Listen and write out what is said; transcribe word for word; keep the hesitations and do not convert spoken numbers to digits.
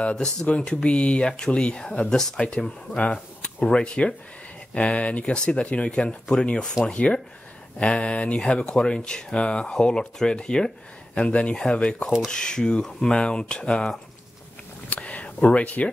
Uh, this is going to be actually uh, this item uh, right here, and you can see that you know you can put in your phone here, and you have a quarter inch uh, hole or thread here, and then you have a cold shoe mount uh, right here.